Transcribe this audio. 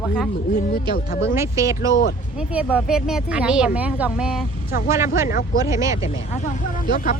มื้ออื่นมื้อเจ้าถ้าเบิ่งในเฟซโลด ในเฟซบ่เฟซแม่ชื่อหยังบ่แม่ช่องแม่ ช่องครัวลำเพิ่นเอากดให้แม่แต่แม่ อ่ะช่องครัวลำ ยกเข้า